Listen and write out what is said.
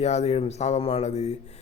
எழும் சாபமானது.